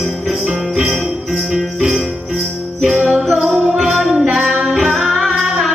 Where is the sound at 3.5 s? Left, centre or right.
Centre.